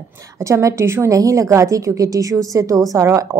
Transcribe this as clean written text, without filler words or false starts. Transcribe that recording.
अच्छा, मैं टिश्यू नहीं लगाती क्योंकि टिश्यू से तो सारा।